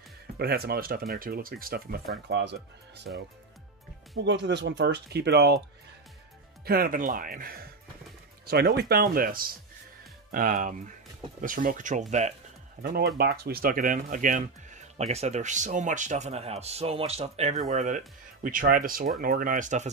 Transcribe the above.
But it had some other stuff in there too. It looks like stuff from the front closet. So we'll go through this one first. Keep it all kind of in line. So I know we found this remote control Vette. I don't know what box we stuck it in. Again, like I said, there's so much stuff in that house. So much stuff everywhere that we tried to sort and organize stuff as